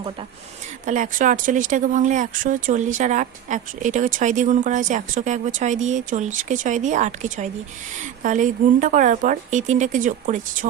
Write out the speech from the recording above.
অঙ্কটা। তাহলে 148টাকে ভাঙলে 140 আর 8, 100, এটাকে 6 দিয়ে গুণ করা হয়েছে, 100কে একবার 6 দিয়ে, 40কে 6 দিয়ে, 8কে 6 দিয়ে। তাহলে এই গুণটা করার পর এই তিনটাকে যোগ করেছি।